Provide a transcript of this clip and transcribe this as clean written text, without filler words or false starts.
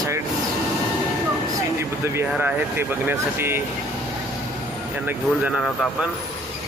Side scene जी बुद्ध विहार आहे ते बघण्यासाठी यांना घेऊन जाणार आहोत आपण.